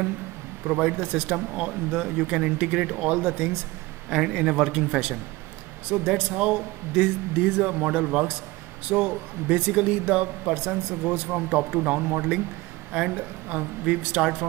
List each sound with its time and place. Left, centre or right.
0.7 s speech: centre
1.6 s speech: centre
3.1 s speech: right
4.1 s speech: centre